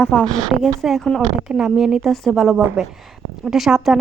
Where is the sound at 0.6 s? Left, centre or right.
Centre.